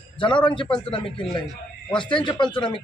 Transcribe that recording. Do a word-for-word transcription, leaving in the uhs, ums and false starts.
जनावरांचे पंचनामे केले नाही, वस्त्यांचे पंचनामे.